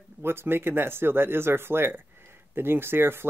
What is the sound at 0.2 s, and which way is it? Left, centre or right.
Speech, right.